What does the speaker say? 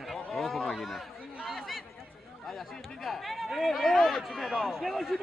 Ojo, máquina.